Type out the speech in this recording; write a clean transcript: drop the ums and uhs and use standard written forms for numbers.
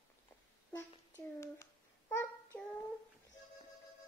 One, 2, 1, 2.